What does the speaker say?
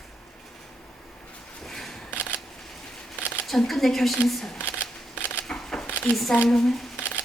전 끝내 결심했어요. 이 살롱을